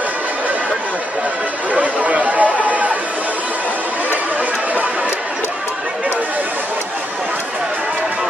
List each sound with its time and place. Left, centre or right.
1.7 s chatter: right